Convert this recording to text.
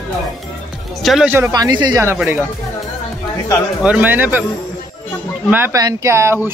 चलो चलो, पानी से ही जाना पड़ेगा. और मैं पहन के आया हूँ.